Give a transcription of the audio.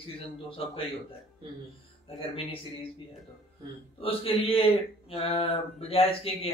Season तो सबका ही होता है, अगर मिनी सीरीज भी है तो। उसके लिए बजाय इसके कि।